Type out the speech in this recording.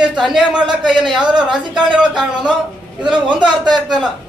ಎಷ್ಟು ಅನ್ಯಾಯ ಮಾಡ್ಲಕ್ಕ ಏನು ಯಾವ್ದಾರ ರಾಜಕಾರಣಿಗಳ ಕಾರಣನೋ ಇದನ್ನ ಒಂದು ಅರ್ಥ ಆಗ್ತಾ ಇಲ್ಲ.